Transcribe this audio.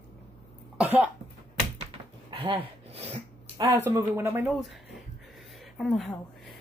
I have some of it went up my nose. I don't know how.